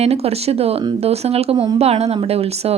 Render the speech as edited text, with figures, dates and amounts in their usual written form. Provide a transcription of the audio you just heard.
കുറച്ച് ദിവസങ്ങൾക്ക് മുമ്പാണ് നമ്മുടെ ഉത്സവം.